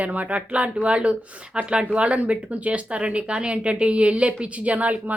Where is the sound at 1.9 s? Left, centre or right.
Right.